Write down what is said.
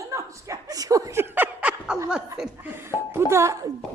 Hoş geldin. Allah seni. Bu da.